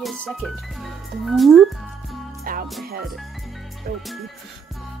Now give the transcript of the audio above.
A second. Whoop. Ow, my head. Oh.